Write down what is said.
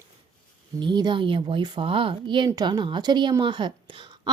நீதான் என் ஒய்ஃபா என்றான் ஆச்சரியமாக.